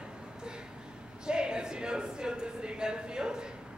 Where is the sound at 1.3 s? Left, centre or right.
Right.